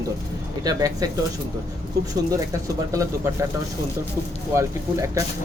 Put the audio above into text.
এটা ব্যাক সাইডটাও সুন্দর, খুব সুন্দর একটা সুপার কালার, দোপাট্টাটাও সুন্দর, খুব কোয়ালিটিফুল একটা।